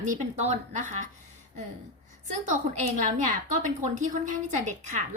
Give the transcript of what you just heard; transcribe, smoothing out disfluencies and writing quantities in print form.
นี้เป็นต้นนะคะ เออซึ่งตัวคุณเองแล้วเนี่ยก็เป็นคนที่ค่อนข้างที่จะเด็ดขาด